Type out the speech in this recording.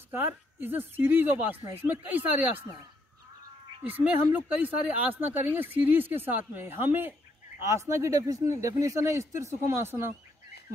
नमस्कार is a series of asana. इसमें कई सारे आसना है। इसमें हम लोग कई सारे आसना करेंगे सीरीज के साथ में। हमें आसना की डेफिनेशन है स्थिर सुखम आसना।